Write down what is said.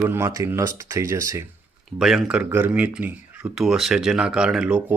જીવનમાંથી નષ્ટ થઈ જશે. ભયંકર ગરમીની ઋતુ હશે, જેના કારણે લોકો.